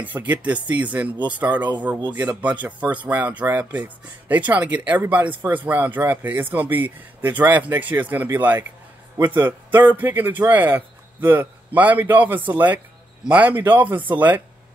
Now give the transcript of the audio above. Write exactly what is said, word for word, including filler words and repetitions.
Forget this season. We'll start over. We'll get a bunch of first-round draft picks. They trying to get everybody's first-round draft pick. It's gonna be the draft next year is gonna be like, with the third pick in the draft, the Miami Dolphins select, Miami Dolphins select.